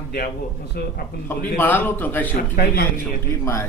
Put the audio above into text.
द्यावं असं आपण मी म्हणालो होतो काय शेवटी काय मागणी आहे? शेवटी.